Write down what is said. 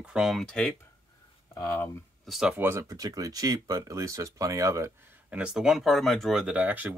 Chrome tape. This stuff wasn't particularly cheap, but at least there's plenty of it. And it's the one part of my Droid that I actually